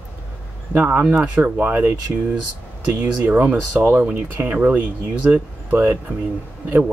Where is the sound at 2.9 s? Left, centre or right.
Right.